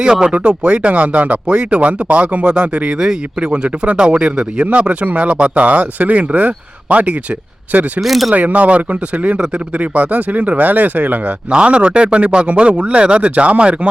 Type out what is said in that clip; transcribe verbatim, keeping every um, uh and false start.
போட்டுட்டு போயிட்டேங்க அந்தாண்டா. போயிட்டு வந்து பார்க்கும்போது தான் தெரியுது இப்படி கொஞ்சம் டிஃப்ரெண்ட்டாக ஓடி இருந்தது. என்ன பிரச்சனை மேலே பார்த்தா சிலிண்டரு மாட்டிக்கிச்சு. சரி, சிலிண்டரில் என்னவா இருக்குன்ட்டு சிலிண்டர் திருப்பி திருப்பி பார்த்தா சிலிண்டர் வேலையே செய்யலைங்க. நானும் ரொட்டேட் பண்ணி பார்க்கும்போது உள்ள ஏதாவது ஜாமா இருக்குமா.